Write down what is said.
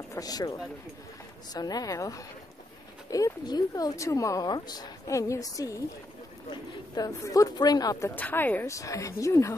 For sure. So now, if you go to Mars and you see the footprint of the tires, you know.